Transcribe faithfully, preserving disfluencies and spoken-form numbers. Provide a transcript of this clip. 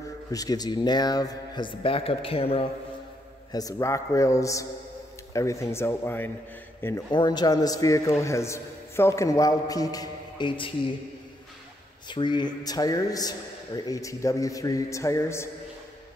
Which gives you nav, has the backup camera, has the rock rails. Everything's outlined in orange on this vehicle. Has Falken Wildpeak A T three tires, or A T W three tires.